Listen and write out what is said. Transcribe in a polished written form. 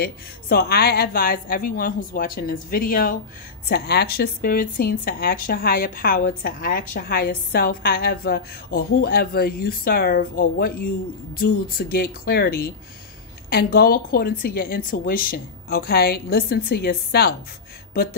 So I advise everyone who's watching this video to ask your spirit team, to ask your higher power, to ask your higher self, however or whoever you serve or what you do to get clarity, and go according to your intuition, okay? Listen to yourself. But